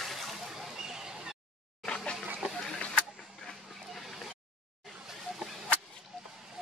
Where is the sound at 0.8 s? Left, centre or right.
Centre.